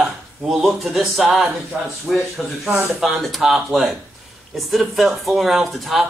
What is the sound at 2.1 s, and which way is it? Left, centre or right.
A man's voice, centre.